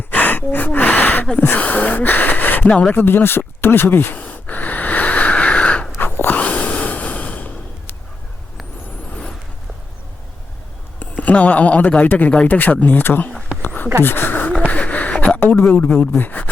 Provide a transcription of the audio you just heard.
না, আমরা একটা দুজনে তুলি ছবি। না, আমাদের গাড়িটাকে সাথে নিয়ে চ। হ্যাঁ, উঠবে উঠবে উঠবে।